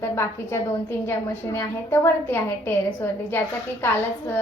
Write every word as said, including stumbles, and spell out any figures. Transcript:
तर बाकीच्या दोन तीन ज्या मशीनी आहेत त्या वरती आहेत टेरेसवरती, ज्याचा की कालच.